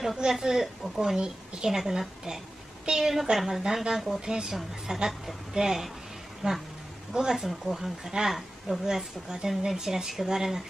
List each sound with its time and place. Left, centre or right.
0.3 s a woman's voice: centre
1.7 s a woman's voice: centre
4.3 s a woman's voice: right